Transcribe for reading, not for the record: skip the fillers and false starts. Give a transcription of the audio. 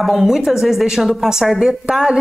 Muitas vezes deixando passar detalhes.